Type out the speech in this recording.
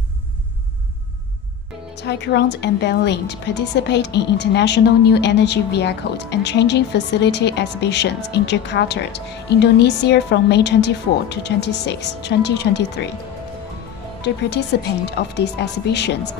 Taikron and Benling participate in international new energy vehicle and changing facility exhibitions in Jakarta, Indonesia from May 24 to 26, 2023. The participants of these exhibitions